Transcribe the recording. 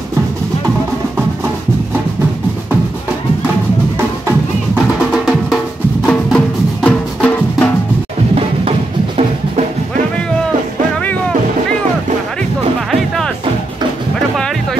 Bueno amigos, pajaritos, pajaritas. Bueno, pajaritos y